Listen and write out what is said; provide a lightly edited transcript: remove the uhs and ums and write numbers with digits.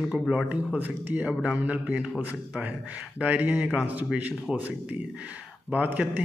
को ब्लॉटिंग हो सकती है, एब्डोमिनल पेन हो सकता है, डायरिया या कॉन्स्टिपेशन हो सकती है। बात करते हैं।